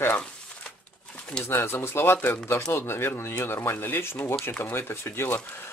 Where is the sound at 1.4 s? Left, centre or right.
Left.